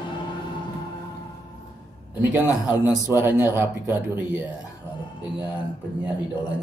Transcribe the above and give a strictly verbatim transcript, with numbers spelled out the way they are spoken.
Demikianlah alunan suaranya Rafika Duri ya, dengan penyiar idolanya.